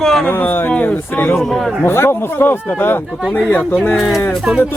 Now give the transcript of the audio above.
А, ні, не серйозно. Московська, так? То не є, то не.